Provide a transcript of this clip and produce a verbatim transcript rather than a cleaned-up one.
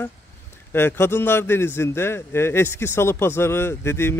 Kadınlar Denizi'nde eski Salı Pazarı dediğimiz